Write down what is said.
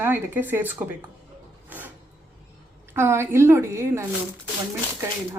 ಇದಕ್ಕೆ ಸೇರಿಸ್ಕೋಬೇಕು. ಇಲ್ಲಿ ನೋಡಿ, ನಾನು ಒಣಮೆಣ್ಸಿನ್ಕಾಯಿ.